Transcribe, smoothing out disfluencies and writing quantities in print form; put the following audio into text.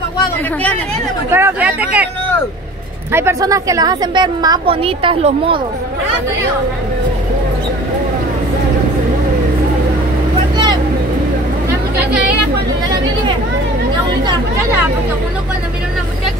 Aguado que tiene. Pero fíjate que hay personas que las hacen ver más bonitas los modos. Porque la muchacha era cuando yo la vi dije, qué bonita la muchacha, porque uno cuando mira a una muchacha.